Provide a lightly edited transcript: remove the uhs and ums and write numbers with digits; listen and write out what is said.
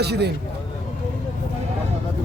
বেশি দিন।